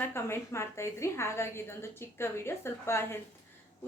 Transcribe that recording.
Comment ಮಾಡ್ತಾ ಇದ್ರಿ. ಹಾಗಾಗಿ ಇದೊಂದು ಚಿಕ್ಕ ವಿಡಿಯೋ, ಸ್ವಲ್ಪ ಹೆಲ್ತ್.